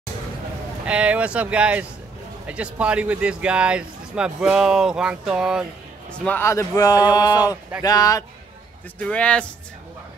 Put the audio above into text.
Hey, what's up, guys? I just party with these guys. This is my bro, Huang Ton. This is my other bro, Hey, yo, what's up, That. This is the rest.